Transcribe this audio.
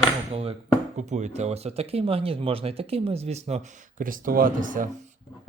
Тому, коли купуєте ось отакий магніт, можна і такими, звісно, користуватися.